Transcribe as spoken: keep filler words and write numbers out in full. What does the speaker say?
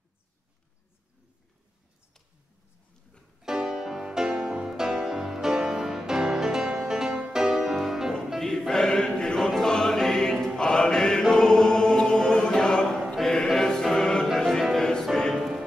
Um die Welt geht unser Lied, Halleluja, wer es hört, der singt es mit.